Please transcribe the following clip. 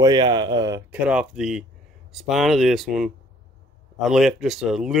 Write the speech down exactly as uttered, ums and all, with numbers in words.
Way I uh, cut off the spine of this one, I left just a little.